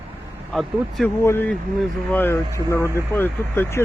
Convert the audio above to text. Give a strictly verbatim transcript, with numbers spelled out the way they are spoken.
А тут ці горі називають народний поет. Тут тече.